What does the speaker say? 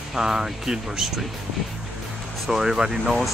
Gilbert Street. So everybody knows.